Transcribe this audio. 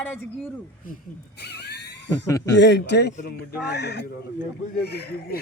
Gear. ఏంటి?